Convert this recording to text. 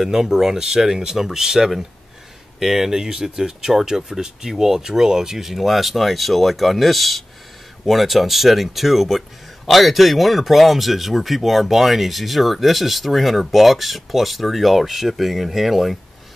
The number on the setting is number 7, and I used it to charge up for this DeWalt drill I was using last night. So like on this one, it's on setting 2. But I gotta tell you, one of the problems is where people aren't buying these. This is 300 bucks plus $30 shipping and handling.